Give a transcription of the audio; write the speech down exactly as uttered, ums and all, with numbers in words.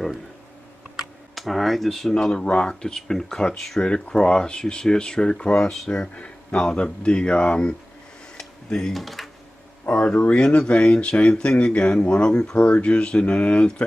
All right, this is another rock that's been cut straight across. You see it straight across there. Now the the um, the artery and the vein, same thing again. One of them purges, and then